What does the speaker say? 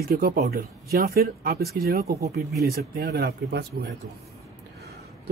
का पाउडर, या फिर आप इसकी जगह कोकोपीट भी ले सकते हैं अगर आपके पास वो है तो।